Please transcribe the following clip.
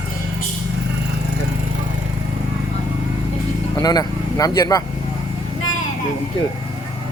อันนั้นนะน้ำเย็นป่ะ แน่ จืดจืด